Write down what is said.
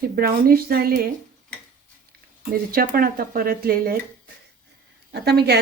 ती ब्राउनिश झाली आहे. मिरच्या पण आता परतलेल्या आहेत. आता मी गॅस